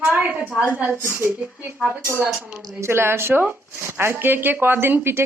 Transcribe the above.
এটা ঝাল ঝাল পিঠে, কে কে খাবে চলে আসো আমাদের। চলে আসো। আর কে কে কদিন পিঠে।